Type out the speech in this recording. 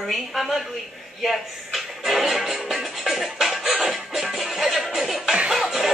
Me? I'm ugly. Yes.